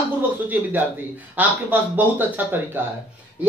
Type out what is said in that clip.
पूर्वक सोचिए विद्यार्थी, आपके पास बहुत अच्छा तरीका है।